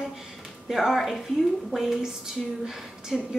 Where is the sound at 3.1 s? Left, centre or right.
Centre.